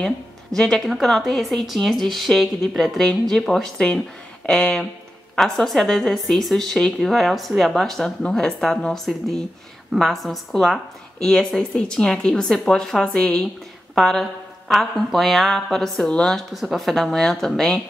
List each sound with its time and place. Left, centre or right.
0.0 s a woman's voice: centre